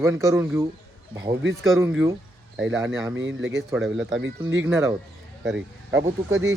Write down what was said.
जेवण करून घेऊ, भाऊबीज करून घेऊ ताईला आणि आम्ही लगेच थोड्या वेळात आम्ही इथून निघणार आहोत घरी. बाबू, तू कधी?